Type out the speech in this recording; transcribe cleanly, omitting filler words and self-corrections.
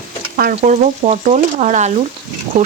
আর করব পটল আর আলুর।